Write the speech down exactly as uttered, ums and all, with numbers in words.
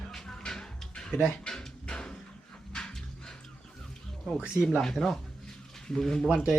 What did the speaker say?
เป็นได้ โอ้ซีมหลายแต่เนาะ บ่บ่มั่นใจ.